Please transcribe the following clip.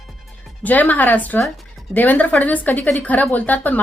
जय महाराष्ट्र. देवेंद्र फडणवीस कधी कधी खरं बोलतात, पण.